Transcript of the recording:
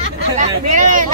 Mire,